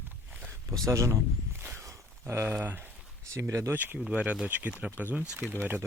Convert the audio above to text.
Посаджено 7 рядочків, 2 рядочки трапезунський, 2 рядочки.